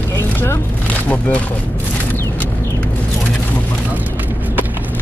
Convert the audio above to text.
Eentje. Dat is mijn burger. Oh, hier is mijn patat.